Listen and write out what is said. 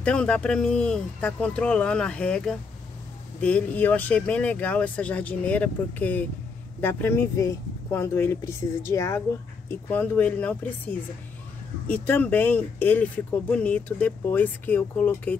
Então dá pra mim tá controlando a rega dele. E eu achei bem legal essa jardineira, porque dá pra me ver quando ele precisa de água e quando ele não precisa. E também ele ficou bonito depois que eu coloquei.